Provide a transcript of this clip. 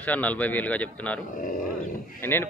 1,40,000గా చెప్తున్నారు. నేను.